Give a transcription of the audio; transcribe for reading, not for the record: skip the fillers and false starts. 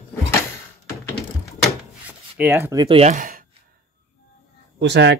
Oke ya, seperti itu ya. Usaha.